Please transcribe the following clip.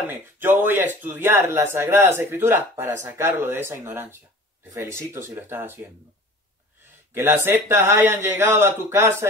Yo voy a estudiar las Sagradas Escrituras para sacarlo de esa ignorancia. Te felicito si lo estás haciendo. Que las sectas hayan llegado a tu casa.